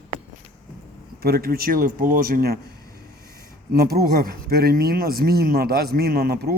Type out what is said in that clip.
Переключили в положення напруга перемінна, змінна, да, змінна напруга.